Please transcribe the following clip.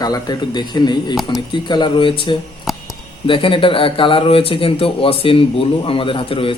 কালারটা একটু দেখে নেই, এই ফোনে কি কালার রয়েছে। দেখেন এটার কালার রয়েছে কিন্তু ওসিন ব্লু আমাদের হাতে রয়েছে।